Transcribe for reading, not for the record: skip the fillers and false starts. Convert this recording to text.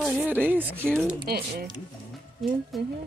Right here, these cute. Mm-mm. Mm-hmm.